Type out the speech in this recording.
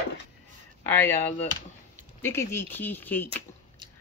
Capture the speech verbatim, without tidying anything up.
All right, y'all, look. Look at the cheesecake.